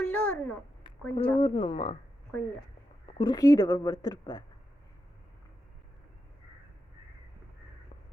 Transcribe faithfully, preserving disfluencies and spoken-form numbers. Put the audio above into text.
குளிரணும் கொஞ்சம். குளிரணுமா? கொஞ்சம். குறுக்கிட்டு அப்புறம் படுத்திருப்ப.